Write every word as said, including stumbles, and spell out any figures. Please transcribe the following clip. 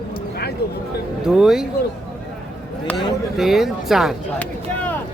দুই, তিন, চার।